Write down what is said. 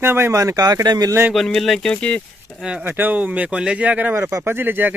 भाई मान काकड़ा मिलना है कौन मिलना है, क्योंकि अटे मैं कौन ले जाया करा, हमारा पापा जी ले जाया।